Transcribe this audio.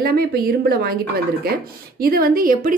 எல்லாமே இப்போ இரும்பில் வாங்கிட்டு வந்திருக்கேன். இது வந்து எப்படி